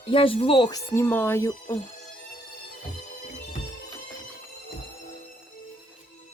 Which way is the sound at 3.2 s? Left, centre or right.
Left.